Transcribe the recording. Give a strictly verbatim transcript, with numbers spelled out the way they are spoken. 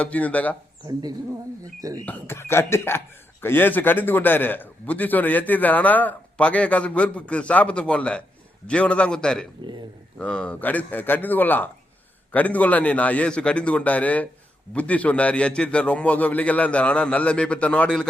தப்பிச்சு இருந்தாக்கா? கண்டிக்கணும், எச்சரிக்கணும். கட்டி இயேசு கடிந்து கொண்டாரு, புத்தி சொன்ன எச்சரித்தார். ஆனா பகைய காசு வெறுப்புக்கு சாபத்தை போடல, ஜீவனை தான் கொடுத்தாரு. ஆ, கடி கடிந்து கொள்ளலாம், கடிந்து கொள்ளலாம். நீ நான் இயேசு கடிந்து கொண்டாரு, புத்தி சொன்னார், எச்சரித்தார், ரொம்ப ரொம்ப விலைக்கெல்லாம் இருந்தார். ஆனா நல்ல மேய்ப்பர் தன் ஆடுகளுக்கு.